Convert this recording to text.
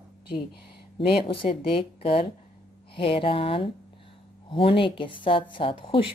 जी, मैं उसे देखकर हैरान होने के साथ साथ खुश।